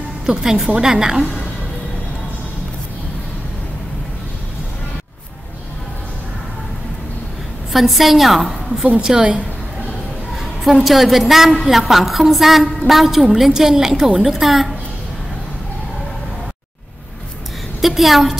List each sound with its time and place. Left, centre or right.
0.3 s a woman's voice: centre
7.7 s a woman's voice: centre
9.0 s a woman's voice: centre
10.4 s a woman's voice: centre
17.8 s a woman's voice: centre